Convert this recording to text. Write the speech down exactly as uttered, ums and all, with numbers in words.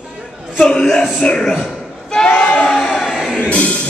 The lesser.